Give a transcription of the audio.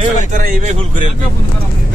তোরা এইভাবে ভুল করে।